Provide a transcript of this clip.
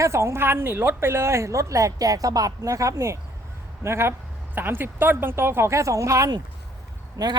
ค่2,000นี่ลดไปเลยลดแหลกแจกสะบัดนะครับนี่ นะครับ30ต้นบางโตขอแค่2,000นะค